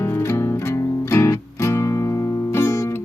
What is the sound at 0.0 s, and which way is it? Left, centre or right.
Music, left.